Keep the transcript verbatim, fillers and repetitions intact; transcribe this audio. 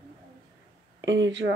And you draw.